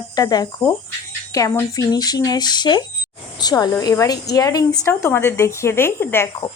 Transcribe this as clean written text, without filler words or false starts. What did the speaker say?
দেখো কেমন ফিনিশিং এসছে। চলো এবারে ইয়াররিংসটাও তোমাদের দেখিয়ে দেই। দেখো।